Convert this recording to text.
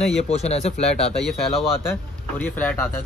ये पोर्शन ऐसे फ्लैट आता है, ये फैला हुआ आता है और ये फ्लैट आता है।